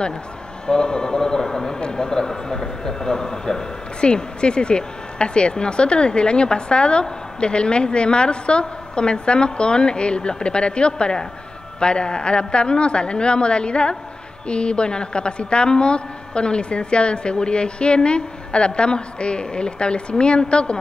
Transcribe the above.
Todos los protocolos correspondientes en cuanto a las personas que asisten de forma presencial. Sí, así es. Nosotros desde el año pasado, desde el mes de marzo, comenzamos con los preparativos para adaptarnos a la nueva modalidad y bueno, nos capacitamos con un licenciado en seguridad e higiene, adaptamos el establecimiento como